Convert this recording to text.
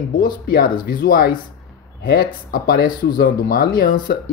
Boas piadas visuais. Rex aparece usando uma aliança.